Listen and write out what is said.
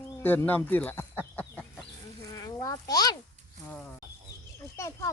เต้นนำติล่ะ หางว่าเป็น เต้นพร้อม